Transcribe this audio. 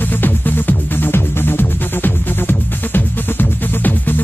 (no speech)